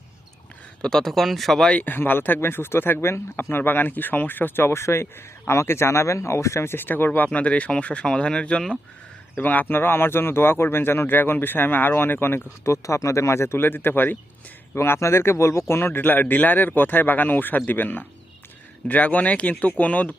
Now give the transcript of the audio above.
তো ততক্ষণ সবাই ভালো থাকবেন, সুস্থ থাকবেন। আপনার বাগানে কি সমস্যা হচ্ছে অবশ্যই আমাকে জানাবেন, অবশ্যই আমি চেষ্টা করব আপনাদের এই সমস্যার সমাধানের জন্য। এবং আপনারাও আমার জন্য দোয়া করবেন যেন ড্রাগন বিষয়ে আমি আরও অনেক অনেক তথ্য আপনাদের মাঝে তুলে দিতে পারি। এবং আপনাদেরকে বলবো, কোনো ডিলারের কথায় বাগানে ঔষধ দিবেন না। ড্রাগনে কিন্তু কোনো